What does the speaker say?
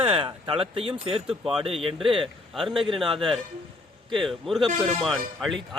தலத்தையும் சேர்த்து பாடு என்று அருணகிரிநாதருக்கு முருகப்பெருமான்.